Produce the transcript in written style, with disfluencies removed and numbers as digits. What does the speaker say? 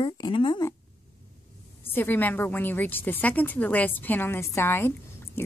In a moment. So remember, when you reach the second to the last pin on this side, you're